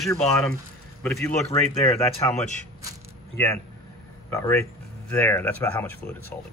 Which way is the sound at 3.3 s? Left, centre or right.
Centre.